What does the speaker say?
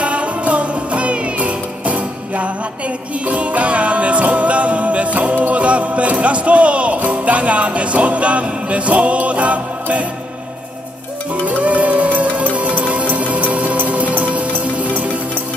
やってきだがねそだんべそうだっぺ、ラストだがねそだんべそうだっぺ。